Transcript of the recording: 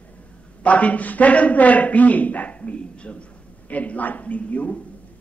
But instead of there being that means of enlightening you,